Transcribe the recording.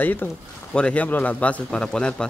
Por ejemplo, las bases para poner.